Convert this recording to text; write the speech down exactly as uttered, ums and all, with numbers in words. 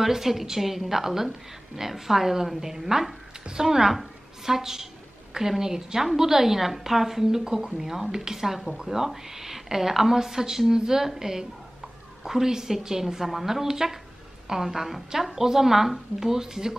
Böyle set içeriğinde alın, e, faydalanın derim ben. Sonra saç kremine geçeceğim. Bu da yine parfümlü kokmuyor. Bitkisel kokuyor. E, ama saçınızı e, kuru hissedeceğiniz zamanlar olacak. Onu da anlatacağım. O zaman bu sizi